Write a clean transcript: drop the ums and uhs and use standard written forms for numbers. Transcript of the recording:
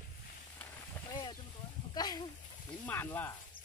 我也有这么多，我干。你满了。